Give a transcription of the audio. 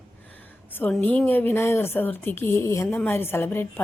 so நீங்கள் விநாயகர் சதுர்த்திக்கு எந்த மாதிரி செலிப்ரேட்